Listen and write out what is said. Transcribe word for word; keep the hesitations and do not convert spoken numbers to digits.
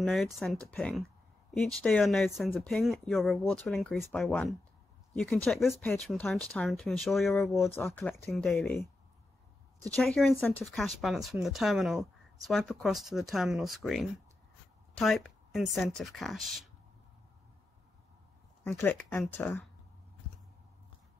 Node sent a ping. Each day your node sends a ping, your rewards will increase by one. You can check this page from time to time to ensure your rewards are collecting daily. To check your incentive cash balance from the terminal, swipe across to the terminal screen. Type incentive cash and click enter.